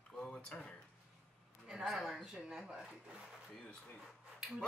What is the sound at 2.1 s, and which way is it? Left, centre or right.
Speech, centre.